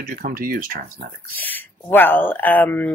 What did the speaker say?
Did you come to use Transnetyx? Well,